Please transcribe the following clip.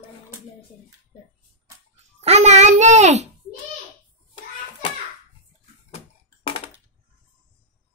Ana aneh.